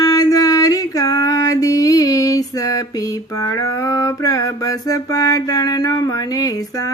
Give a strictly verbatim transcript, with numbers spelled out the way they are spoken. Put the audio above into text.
દ્વારિકાધીશ, પીપળો પ્રભસ પાટણનો મને.